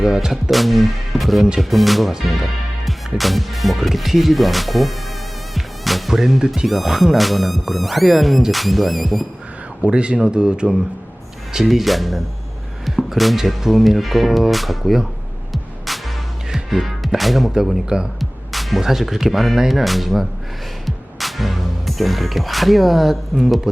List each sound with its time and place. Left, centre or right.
0.0 s speech: centre
0.5 s speech: centre
5.5 s music: centre
6.7 s speech: centre
9.8 s speech: right
11.5 s speech: centre
15.5 s music: centre
17.2 s speech: centre